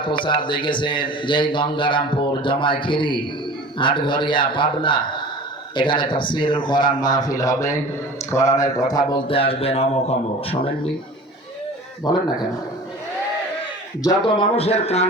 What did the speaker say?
প্রচার দেখেছেন যে গঙ্গারামপুর, জমাইখিরি, আটঘরিয়া, পাবনা, এখানে তাফসীরুল কোরআন মাহফিল হবে, কোরআনের কথা বলতে আসবেন অমুক অমুক, শোনেননি? বলেন না কেন? যত মানুষের কান